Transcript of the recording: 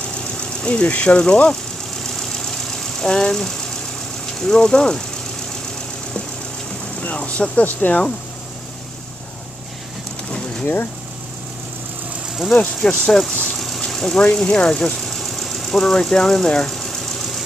And you just shut it off, and you're all done. Now set this down over here. And this just sits like right in here. I just put it right down in there.